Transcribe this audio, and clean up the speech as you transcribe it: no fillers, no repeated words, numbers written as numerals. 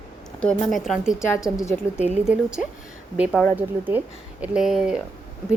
તો એમાં મેં 3થી 4 ચમચી જેટલું તેલ લીધેલું છે, 2 પાવડા જેટલું તેલ. એટલે.